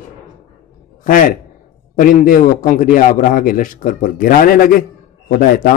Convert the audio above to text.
खैर, परिंदे व कंकरियाँ अब्राहा के लश्कर पर गिराने लगे। खुदा।